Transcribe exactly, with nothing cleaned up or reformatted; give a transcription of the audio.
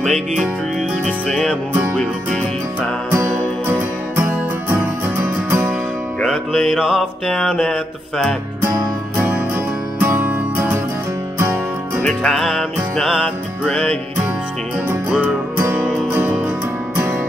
Make it through December, we'll be fine. Got laid off down at the factory, and their time is not the greatest in the world.